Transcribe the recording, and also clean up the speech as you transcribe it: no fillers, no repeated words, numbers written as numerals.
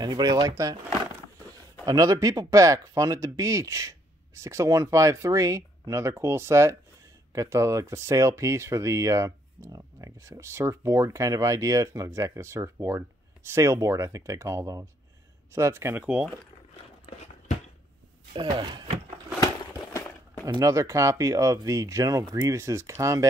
Anybody like that? Another People Pack, Fun at the Beach, 60153. Another cool set. Got the sail piece for the I guess a surfboard kind of idea. It's not exactly a surfboard. Sailboard, I think they call those. So that's kind of cool. Another copy of the General Grievous's Combat